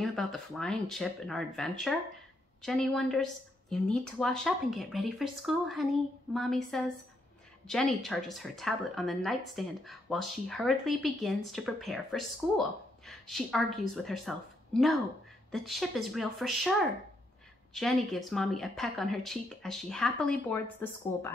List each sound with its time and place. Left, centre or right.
0.0 s speech: centre
17.7 s speech: centre